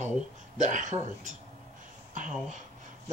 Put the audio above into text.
Ow, that hurt. Ow.